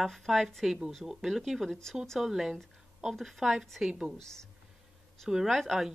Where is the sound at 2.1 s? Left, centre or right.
Centre.